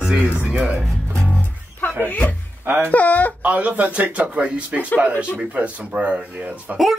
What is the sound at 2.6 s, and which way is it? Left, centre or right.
Speech, right.